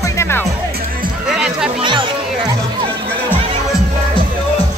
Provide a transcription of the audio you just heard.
Bring them out. They're not being out here.